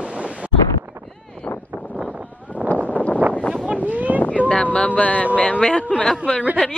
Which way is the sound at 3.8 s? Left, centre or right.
Right.